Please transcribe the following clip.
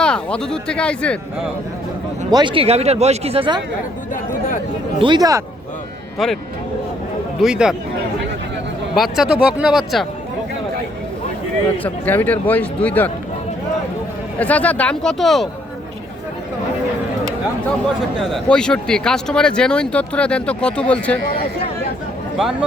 অত দূর থেকে আইছেন। বয়স কি গাভীটার? বয়স কি চাচা? দুই দাঁত। ধরেন দুই দাঁত। বাচ্চা তো বকনা বাচ্চা। আচ্ছা, গাভীটার বয়স দুই দাঁত। চাচা দাম কত? 65। কাস্টমারের জেনুইন তথ্যটা দেন তো, কত বলছে?